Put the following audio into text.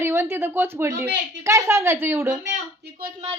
आणि तिथं कोच पडली. काय सांगायचं एवढं? मम्मी, ती कोच.